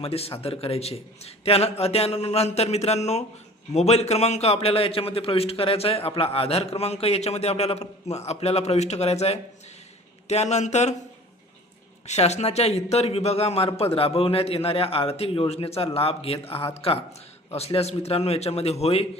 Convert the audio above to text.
मध्ये सादर करायचे. त्यानंतर मित्रांनो, मोबाईल क्रमांक आपल्याला याच्यामध्ये प्रविष्ट करायचा आहे. आपला आधार क्रमांक याच्यामध्ये आपल्याला प्रविष्ट करायचा आहे. त्यानंतर शासनाच्या इतर विभागामार्फत राबवण्यात येणाऱ्या आर्थिक योजनेचा लाभ घेत आहात का? असल्यास मित्रांनो, याच्यामध्ये होय.